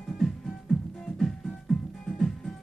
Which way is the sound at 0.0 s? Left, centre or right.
Centre.